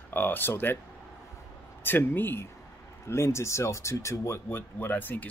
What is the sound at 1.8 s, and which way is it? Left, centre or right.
Speech, left.